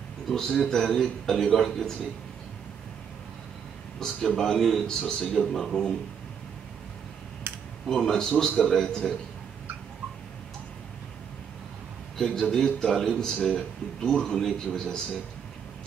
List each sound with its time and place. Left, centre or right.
0.3 s speech: centre
4.0 s speech: centre
7.5 s computer keyboard: right
7.8 s speech: centre
12.2 s speech: centre